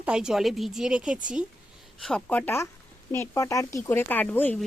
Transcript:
তাই জলে ভিজিয়ে রেখেছি সবকটা। নেটপট আর কি করে কাটবো, এই।